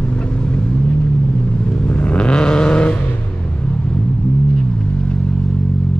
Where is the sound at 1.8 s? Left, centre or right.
Left.